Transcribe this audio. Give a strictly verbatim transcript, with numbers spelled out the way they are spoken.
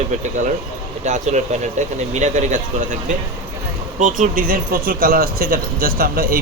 একটা কালার, এটা আঁচলের প্যানেলটা, এখানে মিনাকারি কাজ করা থাকবে। প্রচুর ডিজাইন, প্রচুর কালার আসছে। জাস্ট আমরা এই।